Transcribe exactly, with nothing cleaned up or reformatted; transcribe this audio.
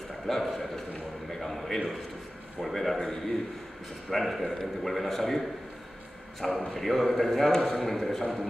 Está claro, o sea, todos estos megamodelos, estos volver a revivir esos planes que de repente vuelven a salir, salvo un periodo determinado, es muy interesante.